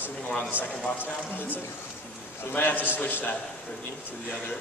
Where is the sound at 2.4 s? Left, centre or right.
Left.